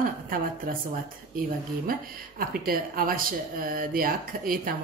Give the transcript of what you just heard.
තවත් රසවත් ඒ වගේම අපිට අවශ්‍ය දෙයක් ඒ තමයි.